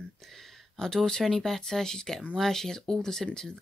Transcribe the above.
Our daughter any better. She's getting worse. She has all the symptoms.